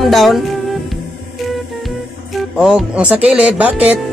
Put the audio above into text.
Down. Og ang sa kilid bucket.